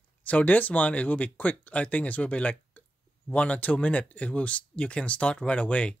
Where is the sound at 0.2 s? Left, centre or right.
Left.